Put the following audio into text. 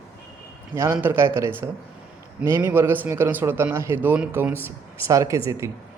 यानंतर काय करायचं? नेहमी वर्गसमीकरण सोडवताना हे दोन कंस सारखेच येतील.